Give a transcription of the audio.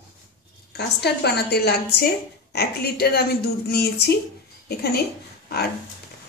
custard বানাতে লাগছে 1 litre আমি দুধ নিয়েছি এখানে, আর